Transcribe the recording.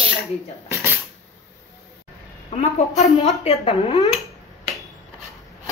దించేద్దాం. అమ్మ కుక్కర్ మూత తీద్దాము.